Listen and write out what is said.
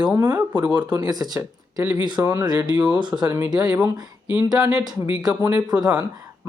পরিবর্তন এসেছে। Television, radio, social media এবং ইন্টারনেট বিজ্ঞাপনের প্রধান।